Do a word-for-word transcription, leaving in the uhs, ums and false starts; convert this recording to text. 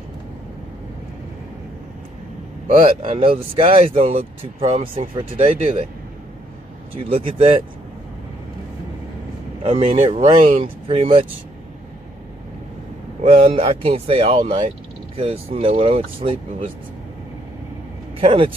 But I know the skies don't look too promising for today, do they? Did you look at that? I mean, it rained pretty much. Well, I can't say all night because, you know, when I went to sleep, it was kind of